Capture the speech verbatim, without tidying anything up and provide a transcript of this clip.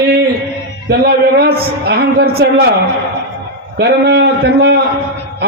त्यांना वेगळाच अहंकार चढला, कारण त्यांना.